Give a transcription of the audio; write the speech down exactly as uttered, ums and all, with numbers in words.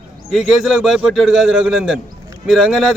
ఈ కేసులకు భయపడ్డాడు కాదు రఘునందన్. మీ రంగనాథ్.